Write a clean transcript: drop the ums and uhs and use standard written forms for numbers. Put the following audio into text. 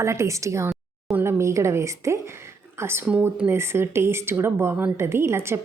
చాలా టేస్టీగా స్పూన్ల మీగడ వేస్తే ఆ స్మూత్నెస్, టేస్ట్ కూడా బాగుంటుంది. ఇలా.